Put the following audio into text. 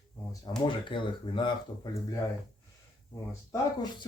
Ось. А може, келих вина, хто полюбляє. Ось. Також в